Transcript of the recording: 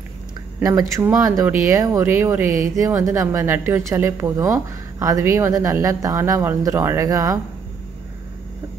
நம்ம சும்மா அதோடைய ஒரே ஒரு இது வந்து நம்ம நட்டு வச்சாலே போதும், அதுவே வந்து நல்லா தானாக வளர்ந்துடும் அழகாக.